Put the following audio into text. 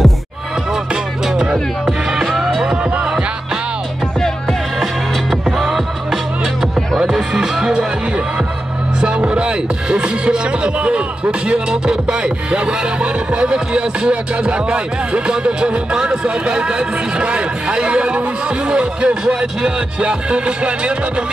Olha esse estilo aí, samurai, esse estilo é mais feio do que eu não ter pai. E agora, mano, faz o que a sua casa cai. E quando eu vou rimando, sua vaidade se esvai. Aí olha o estilo que eu vou adiante. Arthur do planeta.